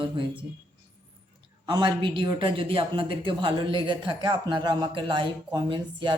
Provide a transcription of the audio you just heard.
হয়েছে। আমার ভিডিওটা যদি আপনাদেরকে ভালো লেগে থাকে, আপনারা আমাকে like, comment, share.